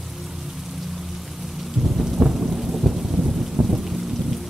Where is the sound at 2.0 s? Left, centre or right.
Centre.